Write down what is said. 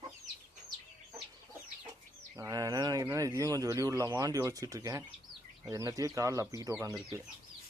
நான் என்ன நினைக்கிறேன்னா, இதையும் கொஞ்சம் வெளி விடலாமான்னு யோசிச்சுட்டு இருக்கேன். அது என்னத்தையோ காலில் அப்பிக்கிட்டு உட்காந்துருக்கு.